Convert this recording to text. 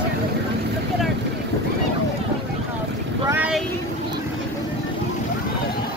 Look at our kids growing up. Right?